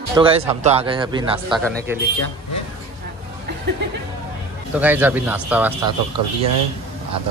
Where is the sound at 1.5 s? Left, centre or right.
Centre.